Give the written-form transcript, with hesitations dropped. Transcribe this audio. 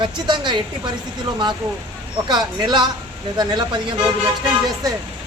ఖచ్చితంగా ఎట్టి పరిస్థితిలో మాకు ఒక నెల లేదా నెల 15 రోజులు ఎక్స్టెండ్ చేస్తే.